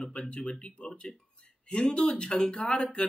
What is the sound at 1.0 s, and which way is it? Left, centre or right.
Speech, centre.